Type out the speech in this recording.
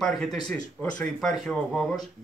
Υπάρχετε εσείς, όσο υπάρχει ο Γόγος.